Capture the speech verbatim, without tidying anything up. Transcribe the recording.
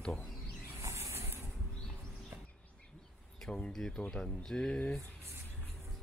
또 경기도 단지.